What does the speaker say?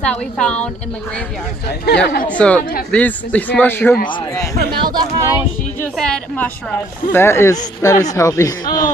That we found in the graveyard. Yep. So these mushrooms. Formaldehyde fed mushrooms. That is healthy.